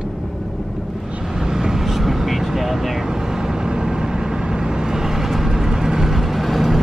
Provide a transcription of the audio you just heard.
Swim beach down there.